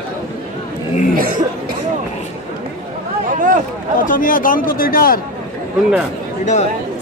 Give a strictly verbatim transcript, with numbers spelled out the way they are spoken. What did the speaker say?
কত মিয়া দাম কত এটার? কোনটা? এটা।